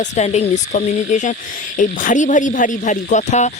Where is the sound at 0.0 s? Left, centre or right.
Left.